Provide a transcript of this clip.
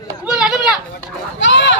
Kubur ada.